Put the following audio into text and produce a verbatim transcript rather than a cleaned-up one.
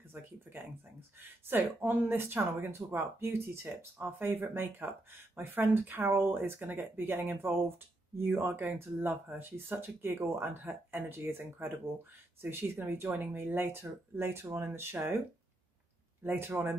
Because I keep forgetting things. So on this channel, we're going to talk about beauty tips, our favourite makeup. My friend Carol is going to get, be getting involved. You are going to love her. She's such a giggle and her energy is incredible. So she's going to be joining me later, later on in the show. Later on in